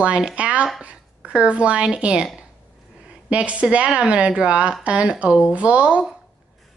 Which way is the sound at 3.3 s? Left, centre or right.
Right.